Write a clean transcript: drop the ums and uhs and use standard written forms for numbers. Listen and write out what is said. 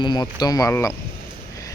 മൊത്തം വള്ളം.